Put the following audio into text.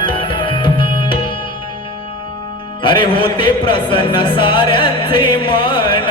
अरे होते प्रसन्न साऱ्यांचे मन.